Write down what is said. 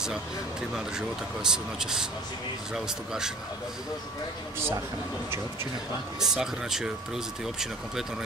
Za tri mlada života koja su noćas, nažalost, ugašena. Sahranu će općina platiti? Sahrana će preuzeti općina kompletno.